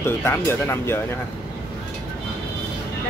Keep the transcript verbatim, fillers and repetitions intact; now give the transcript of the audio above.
Từ tám giờ tới năm giờ anh em ha.